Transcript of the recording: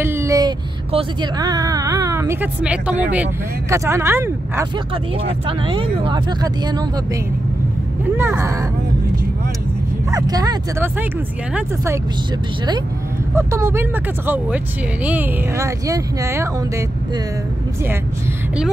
Les cose ديال ملي كتسمعي الطوموبيل كتعنعن، عارفين القضية فيها التعنعين وعارفين القضية non va bene. لأن هكا ها انت دابا سايق مزيان، ها انت سايق بالجري والطوموبيل ما كتغوتش، يعني غاديين حنايا on دي مزيان.